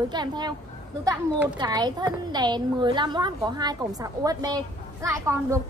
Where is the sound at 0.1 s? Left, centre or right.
Centre.